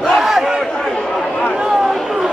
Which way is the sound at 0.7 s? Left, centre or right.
Centre.